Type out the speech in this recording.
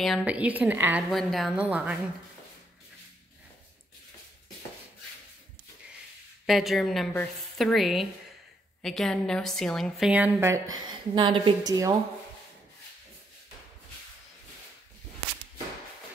But you can add one down the line. Bedroom number 3. Again, no ceiling fan, but not a big deal.